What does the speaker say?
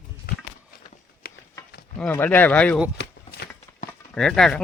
બધા ભાઈઓ રહેતા.